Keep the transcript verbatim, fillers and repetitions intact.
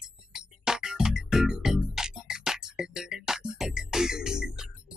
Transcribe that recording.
(no speech)